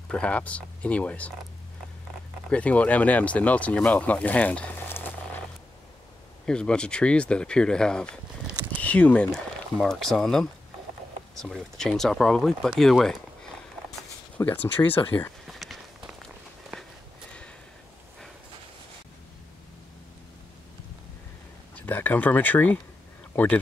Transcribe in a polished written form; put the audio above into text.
Perhaps. Anyways, great thing about M&M's, they melt in your mouth, not your hand. Here's a bunch of trees that appear to have human marks on them. Somebody with the chainsaw probably, but either way, we got some trees out here. Did that come from a tree? Or did